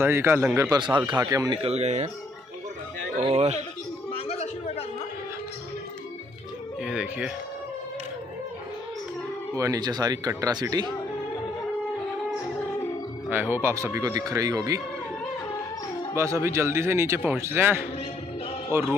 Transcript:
जी का लंगर प्रसाद खा के हम निकल गए हैं। और ये देखिए वो है नीचे सारी कटरा city. I hope आप सभी को दिख रही होगी। बस अभी जल्दी से नीचे पहुंचते हैं और रूम।